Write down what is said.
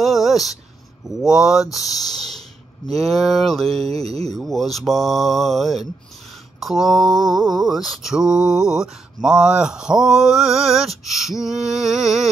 Once nearly was mine. Close to my heart she.